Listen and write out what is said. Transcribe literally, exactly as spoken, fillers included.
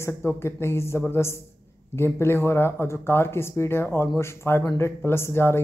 सकते हो कितने ही ज़बरदस्त गेम प्ले हो रहा है और जो कार की स्पीड है ऑलमोस्ट पाँच सौ प्लस जा रही है।